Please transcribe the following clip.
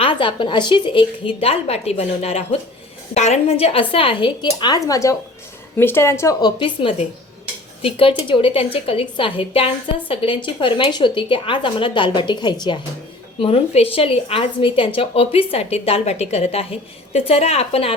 आज आपण अशीच एक ही दाल बाटी बनवणार आहोत. कारण म्हणजे असं आहे की आज माझ्या मिस्टरांच्या ऑफिसमध्ये तिकडचे जेवढे त्यांचे कलिग्स आहेत, त्यांचं सगळ्यांची फरमाईश होती की आज आम्हाला दालबाटी खायची आहे. म्हणून स्पेशली आज मी त्यांच्या ऑफिससाठी दालबाटी करत आहे. तर चला आपण.